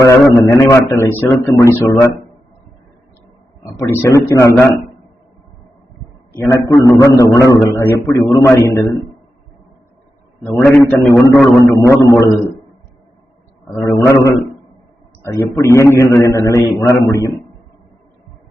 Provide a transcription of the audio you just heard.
அந்த நினைவாற்றலை செலுத்தும்படி சொல்வார். அப்படி செலுத்தினால்தான் எனக்குள் நுகர்ந்த உணர்வுகள் அது எப்படி உருமாறுகின்றது, இந்த உணர்வின் தன்மை ஒன்றோடு ஒன்று மோதும் பொழுது அதனுடைய உணர்வுகள் அது எப்படி இயங்குகின்றது என்ற நிலையை உணர முடியும்.